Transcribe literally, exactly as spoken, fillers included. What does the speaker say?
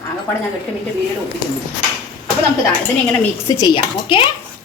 ആകെപ്പാടെ ഞാൻ എട്ട് മിനിറ്റ് വീഡിയോയിൽ ഒപ്പിക്കുന്നു. അപ്പോൾ നമുക്ക് ഇതിനെ ഇങ്ങനെ മിക്സ് ചെയ്യാം. ഓക്കെ.